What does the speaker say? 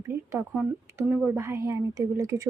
তখন তুমি বলবা হ্যাঁ হ্যাঁ আমি তো এগুলো কিছু।